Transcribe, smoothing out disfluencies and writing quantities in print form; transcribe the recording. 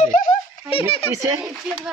मिट्टी से।